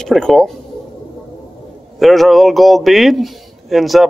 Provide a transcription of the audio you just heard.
Pretty cool. There's our little gold bead. Ends up